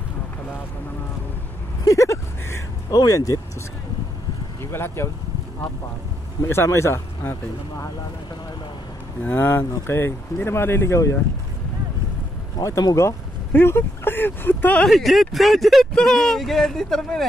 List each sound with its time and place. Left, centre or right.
1.9 s vehicle: left
4.6 s speech: left
6.4 s speech: left
9.2 s speech: left
12.5 s speech: left
13.5 s speech: left
14.9 s speech: centre